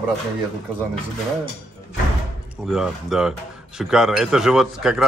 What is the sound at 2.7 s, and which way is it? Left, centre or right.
Speech, centre.